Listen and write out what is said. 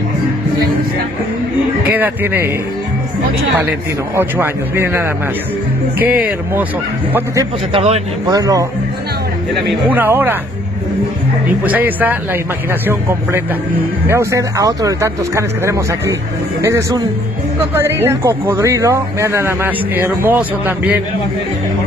Le gusta. ¿Qué edad tiene Valentino? 8 años, miren nada más. Qué hermoso. ¿Cuánto tiempo se tardó en poderlo? Una hora. Una hora. Y pues ahí está la imaginación completa. Vea usted a otro de tantos canes que tenemos aquí. Ese es un cocodrilo. Un cocodrilo, vean nada más, hermoso también.